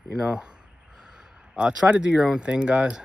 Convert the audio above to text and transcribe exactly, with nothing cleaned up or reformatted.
You know, uh, try to do your own thing, guys.